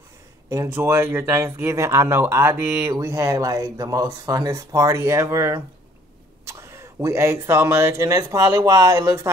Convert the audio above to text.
Enjoy your Thanksgiving. I know I did. We had like the most funnest party ever. We ate so much, and that's probably why it looks like.